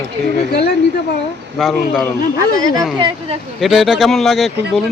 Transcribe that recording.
ঠিক আছে। গেলে নিতে পারো। দারুণ দারুণ। এটা কেমন লাগে একটু বলুন।